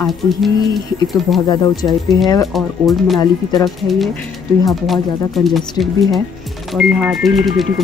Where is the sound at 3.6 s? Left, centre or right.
Centre.